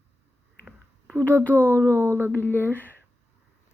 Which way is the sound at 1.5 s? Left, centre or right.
Right.